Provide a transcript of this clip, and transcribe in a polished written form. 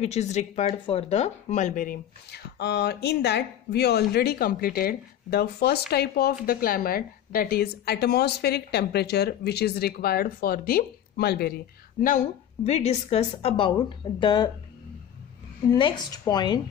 Which is required for the mulberry. In that we already completed the first type of the climate, that is atmospheric temperature, which is required for the mulberry. Now we discuss about the next point.